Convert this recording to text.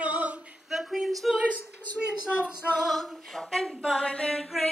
The Queen's voice, the sweet soft song, and by their great.